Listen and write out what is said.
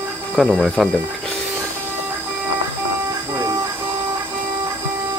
負荷の前3.5キロ。